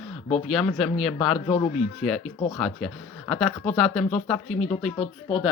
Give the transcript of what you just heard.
Bo wiem, że mnie bardzo lubicie i kochacie. A tak poza tym zostawcie mi tutaj pod spodem.